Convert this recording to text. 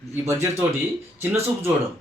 ఈ బడ్జెట్ తోటి చిన్న చూపు చూడడం.